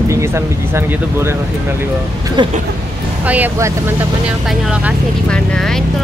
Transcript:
Bingkisan-bingkisan gitu boleh lah email di bawah. Oh ya, buat teman-teman yang tanya lokasinya di mana, itu.